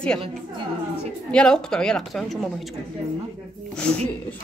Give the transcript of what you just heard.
سير يلا وقطعوا، يلا قطعوا نتوما بوحدكم.